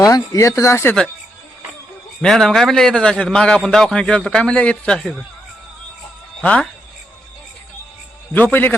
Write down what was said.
मग येतच असते तर मॅडम काय म्हणले, येतच असते. मागं आपण दवाखान्यात गेलो तर काय म्हणले, येतच असते तर. हा, झोपेली का?